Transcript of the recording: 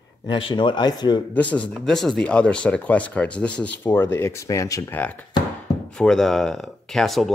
And actually, you know what? I threw, this is the other set of quest cards. This is for the expansion pack for the Castle.